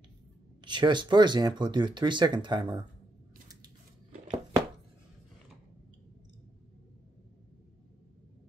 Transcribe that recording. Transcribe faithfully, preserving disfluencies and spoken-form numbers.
Just for example, do a three second timer.